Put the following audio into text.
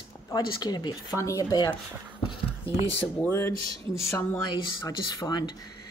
I just get a bit funny about the use of words in some ways. I just find